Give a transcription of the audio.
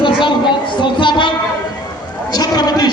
संस्थापक Chhatrapati.